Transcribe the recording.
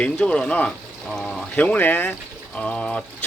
개인적으로는 행운의.